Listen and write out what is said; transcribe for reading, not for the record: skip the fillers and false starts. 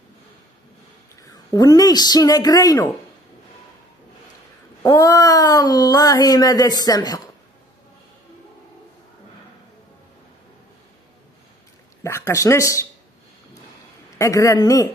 Wenni yeccin agra-inu, wellah ma d as-samḥeɣ. Laḥqac nec, agra-nni.